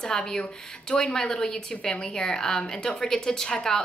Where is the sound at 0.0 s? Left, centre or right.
Centre.